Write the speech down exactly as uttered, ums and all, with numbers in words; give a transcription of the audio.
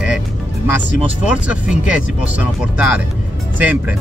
È il massimo sforzo affinché si possano portare sempre.